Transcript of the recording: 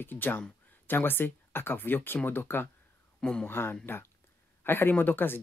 Jam cyangwa se akavuyo k'imodoka mu muhanda. Hari imodoka.